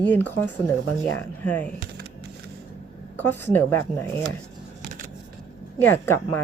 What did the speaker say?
ยื่นข้อเสนอบางอย่างให้ ข้อเสนอแบบไหนอ่ะ อยากกลับมา